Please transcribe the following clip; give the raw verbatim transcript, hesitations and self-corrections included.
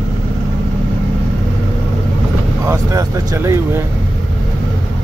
आस्ते आस्ते चले ही हुए हैं।